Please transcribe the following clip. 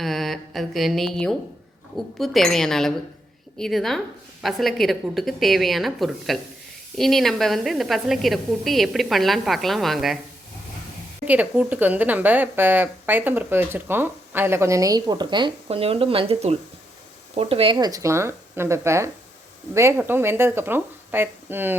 அதுக்கு நெய்யும் உப்பு தேவையான அளவு. இதுதான் பசலைக்கீரை கூட்டுக்கு தேவையான பொருட்கள். இனி நம்ம வந்து இந்த பசலைக்கீரை கூட்டு எப்படி பண்ணலான்னு பார்க்கலாம் வாங்க. கீரை கூட்டுக்கு வந்து நம்ம இப்போ பயத்தம்பருப்பு வச்சுருக்கோம். அதில் கொஞ்சம் நெய் போட்டிருக்கேன், கொஞ்சோண்டு மஞ்சத்தூள் போட்டு வேக வச்சுக்கலாம். நம்ம இப்போ வேகட்டும். வெந்ததுக்கப்புறம்.